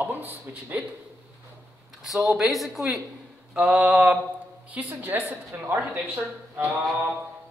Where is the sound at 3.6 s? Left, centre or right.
Centre.